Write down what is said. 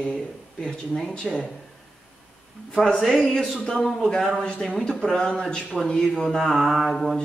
Pertinente é fazer isso estando num lugar onde tem muito prana disponível na água, onde